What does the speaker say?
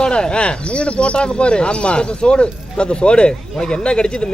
மீன் போட்டாங்க பாரு. ஆமா. சோடு. அந்த சோடு உனக்கு என்ன கிடைச்சது?